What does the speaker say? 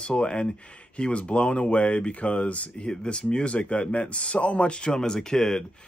And he was blown away because this music that meant so much to him as a kid.